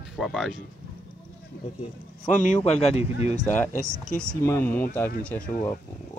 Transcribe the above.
Fwa pa jou. Ok. Fanmiy ou pral gade videyo sa, èske si manman w ta vin chèche w,